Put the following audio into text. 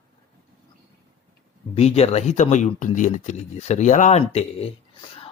బీజరహితమై ఉంటుంది అని తెలియజేశారు. ఎలా అంటే,